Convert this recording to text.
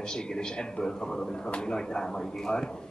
És ebből kavarodik valami nagy drámai vihar.